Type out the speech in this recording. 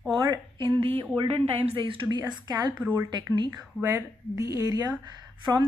Or in the olden times, there used to be a scalp roll technique where the area from